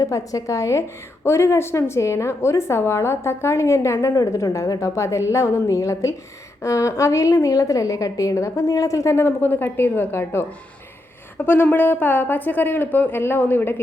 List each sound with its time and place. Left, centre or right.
0.0 s a woman's voice: left